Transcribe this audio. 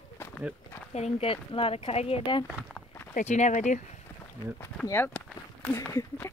Yep. Getting good, a lot of cardio done that you never do. Yep. Yep.